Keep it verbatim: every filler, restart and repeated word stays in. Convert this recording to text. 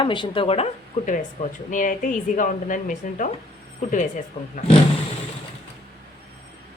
మిషన్తో కూడా కుట్టు వేసుకోవచ్చు. నేనైతే ఈజీగా ఉంటుందని మిషన్తో కుట్టు వేసేసుకుంటున్నాను.